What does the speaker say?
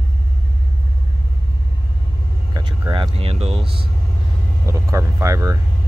Got your grab handles, little carbon fiber.